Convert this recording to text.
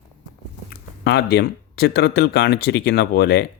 ആദ്യം ചിത്രത്തിൽ കാണിച്ചിരിക്കുന്ന പോലെ.